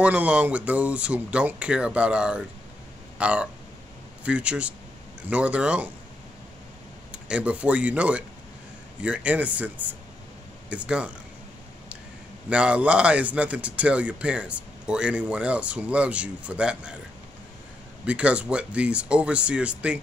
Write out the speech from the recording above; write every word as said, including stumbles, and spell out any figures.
Going along with those whom don't care about our, our futures nor their own. And before you know it, your innocence is gone. Now, a lie is nothing to tell your parents or anyone else whom loves you for that matter, because what these overseers think